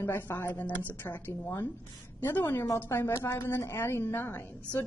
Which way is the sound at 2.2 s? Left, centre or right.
Left.